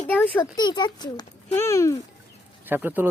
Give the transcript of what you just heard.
দেখো সত্যিই চাচ্ছু। সাপটা তোলো।